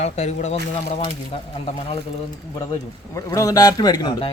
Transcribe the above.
ആൾക്കാർ ഇവിടെ വന്ന് നമ്മുടെ വാങ്ങിക്കും. കണ്ടമാനം ആളുകൾ ഇവിടെ വരും. ഇവിടെ വന്ന് ഡയറക്റ്റ് മേടിക്കുന്നുണ്ട്.